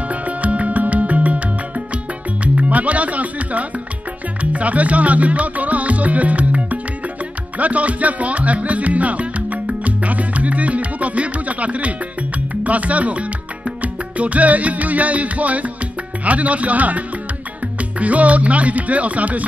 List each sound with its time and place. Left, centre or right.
0.1 s music: right
2.4 s music: right